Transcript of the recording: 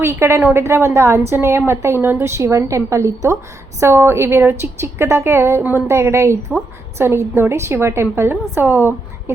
ಈ ಕಡೆ ನೋಡಿದರೆ ಒಂದು ಆಂಜನೇಯ ಮತ್ತು ಇನ್ನೊಂದು ಶಿವನ್ ಟೆಂಪಲ್ ಇತ್ತು. ಸೊ ಇವೆರಡು ಚಿಕ್ಕ ಚಿಕ್ಕದಾಗೆ ಮುಂದೆಗಡೆ ಇದ್ವು. ಸೊ ಇದು ನೋಡಿ ಶಿವ ಟೆಂಪಲ್. ಸೊ.